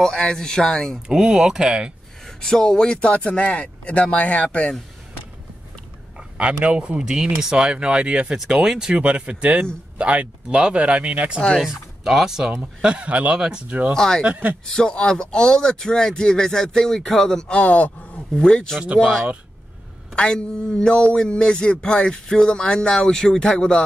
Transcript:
As a shiny. Ooh, okay. So what are your thoughts on that? That might happen. I'm no Houdini, so I have no idea if it's going to, but if it did, I'd love it. I mean, Excadrill's awesome. I love Excadrill. Alright, so of all the Tornadus events, I think we covered them all. Which one? Just about. I know we missed it, probably a few of them. I'm not sure we talked about.